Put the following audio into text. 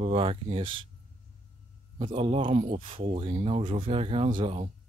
Bewaking is. Met alarmopvolging. Nou, zover gaan ze al.